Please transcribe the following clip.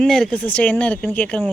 என்ன இருக்குது சிஸ்டர், என்ன இருக்குன்னு கேட்குறவங்க.